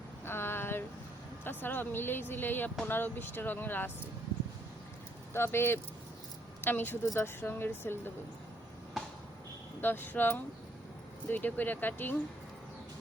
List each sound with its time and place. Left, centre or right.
0.3 s a sound: left
1.5 s speech: left
5.3 s speech: left
9.8 s speech: left